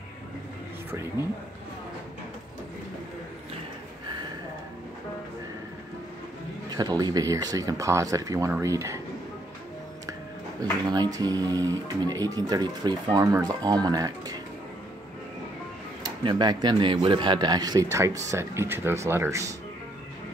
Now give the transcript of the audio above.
It's pretty neat. Try to leave it here so you can pause it if you want to read. This is the 1833 Farmer's Almanac. You know, back then they would have had to actually typeset each of those letters.